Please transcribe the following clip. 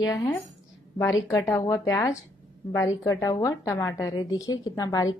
लिया है बारीक कटा हुआ प्याज, बारीक कटा हुआ टमाटर है, देखिए कितना बारीक।